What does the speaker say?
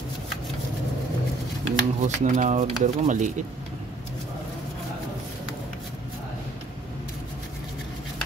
Yung hose na na-order ko maliit.